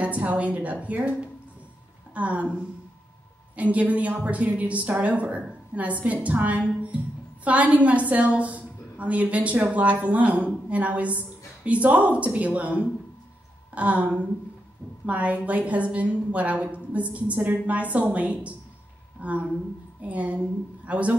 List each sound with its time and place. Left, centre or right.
0.0 s a woman's voice: right
2.1 s a woman's voice: right